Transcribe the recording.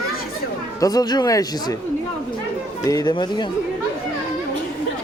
Kızılcığın eşisi. İyi demedin ya.